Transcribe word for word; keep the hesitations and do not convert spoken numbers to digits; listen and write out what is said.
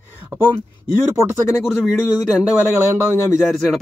അപ്പം ഈ ഒരു പൊട്ടച്ചക്കനെ കുറിച്ച് വീഡിയോ ചെയ്തിട്ട് എൻ്റെ വില കളയണ്ടെന്ന് ഞാൻ വിചാരിച്ചതാണ്.